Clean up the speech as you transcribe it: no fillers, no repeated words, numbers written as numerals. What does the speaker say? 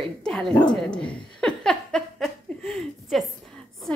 Talented. Just so.